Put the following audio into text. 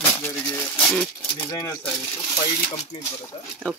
ವೇರ್ಗೆ designer saris 5D company ಬರುತ್ತೆ.